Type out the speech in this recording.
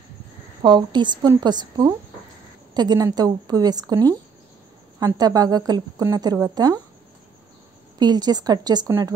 పావు tea spoon పసుపు, తగినంత ఉప్పు వేసుకుని అంతా బాగా కలుపుకున్న తర్వాత పీల్ చేసి కట్ చేసుకున్నటువంటి.